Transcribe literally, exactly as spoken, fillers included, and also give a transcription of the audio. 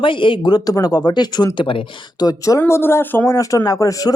এই গুরুত্বপূর্ণ খবরটি শুনতে পারে। তো চলুন বন্ধুরা, সময় নষ্ট না করে শুরু।